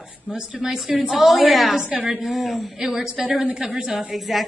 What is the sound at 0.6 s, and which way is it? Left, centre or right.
A man's voice, centre.